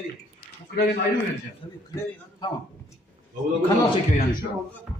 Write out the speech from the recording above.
Bu klavyenin ayrı mı vereceğim? Tabii klavye. Tamam. Kanal çekiyor yani şu an.